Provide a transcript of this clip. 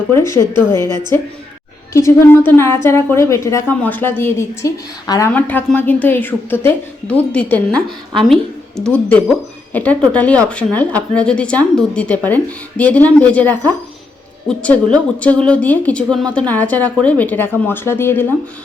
করে সেদ্ধ হয়ে গেছে। কিছুক্ষণ মতো নাড়াচাড়া করে বেটে রাখা মশলা দিয়ে দিচ্ছি। আর আমার ঠাকুমা কিন্তু এই শুক্তোতে দুধ দিতেন না, আমি দুধ দেব। এটা টোটালি অপশনাল, আপনারা যদি চান দুধ দিতে পারেন। দিয়ে দিলাম ভেজে রাখা উচ্ছেগুলো। উচ্ছেগুলো দিয়ে কিছুক্ষণ মতো নাড়াচাড়া করে বেটে রাখা মশলা দিয়ে দিলাম।